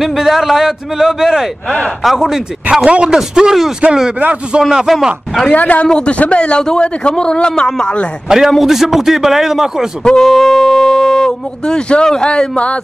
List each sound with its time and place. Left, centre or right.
0.0 s a man's voice: centre
2.8 s a man's voice: right
5.5 s a man's voice: left
8.3 s a man's voice: centre
10.0 s speech: centre